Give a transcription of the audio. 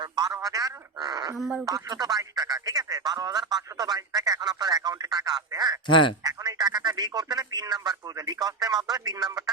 12,522 টাকা, ঠিক আছে? 12,522 টাকা এখন আপনার অ্যাকাউন্টে টাকা আছে, হ্যাঁ? হ্যাঁ। এখন এই টাকাটা বের করতে হলে পিন নাম্বার প্রয়োজন, রিকোয়েস্টের মাধ্যমে পিন নাম্বারটা।